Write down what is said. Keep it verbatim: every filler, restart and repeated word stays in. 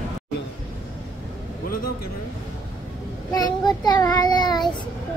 বলে দাও ক্যামেরা। ম্যাঙ্গোটা ভালো।